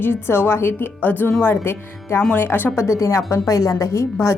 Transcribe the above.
जी चव आहे ती अजून वाढते. त्यामुळे अशा पद्धतीने आपण पहिल्यांदा ही भाजून.